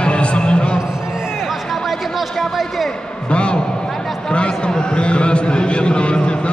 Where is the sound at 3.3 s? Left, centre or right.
Left.